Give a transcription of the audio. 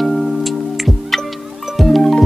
(no speech)